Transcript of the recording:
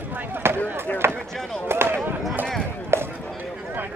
Good gentle.